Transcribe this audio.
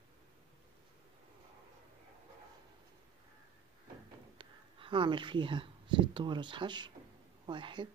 هعمل فيها 6 غرز حشو، 1.